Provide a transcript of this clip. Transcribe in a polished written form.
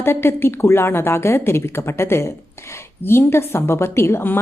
பதட்டத்திற்குள்ளானதாக தெரிவிக்கப்பட்டது. இந்த சம்பவத்தில்